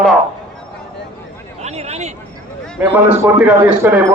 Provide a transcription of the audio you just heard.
మిమ్మల్ని స్ఫూర్తిగా తీసుకుని.